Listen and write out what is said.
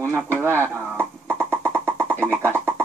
Una cueva en mi casa.